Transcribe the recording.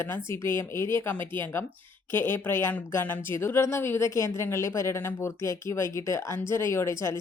CPIM area committee അംഗം KA Prayan ഉദ്ഘാടനം ചെയ്തു. തുടർന്ന് വിവിധ കേന്ദ്രങ്ങളിലെ പര്യടനം പൂർത്തിയാക്കി വൈകിട്ട് 5:30-യോടെ.